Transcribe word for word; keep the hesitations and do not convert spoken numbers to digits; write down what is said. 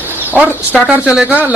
और स्टार्टर चलेगा।